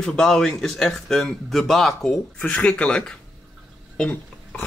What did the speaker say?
Verbouwing is echt een debakel. Verschrikkelijk. Om